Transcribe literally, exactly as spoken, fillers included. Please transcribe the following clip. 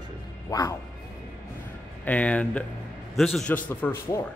Wow. And this is just the first floor.